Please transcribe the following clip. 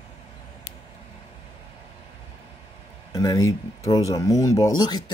And then he throws a moonball. Look at